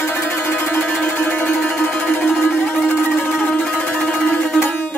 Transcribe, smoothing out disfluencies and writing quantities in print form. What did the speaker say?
(no speech)